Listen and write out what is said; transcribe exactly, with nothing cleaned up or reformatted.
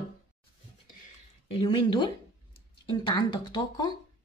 اليومين دول انت عندك طاقة.